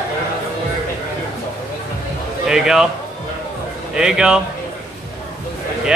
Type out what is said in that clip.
There you go. There you go.